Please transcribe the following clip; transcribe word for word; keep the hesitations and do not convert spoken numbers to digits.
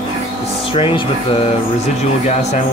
It's strange, but the residual gas analyzer.